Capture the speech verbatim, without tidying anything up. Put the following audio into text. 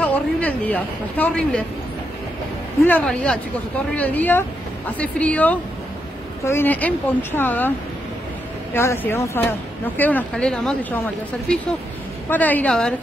Horrible el día, está horrible. Es la realidad, chicos, está horrible el día. Hace frío. Yo vine emponchada. Y ahora sí, vamos a ver. Nos queda una escalera más y ya vamos al tercer piso para ir a ver.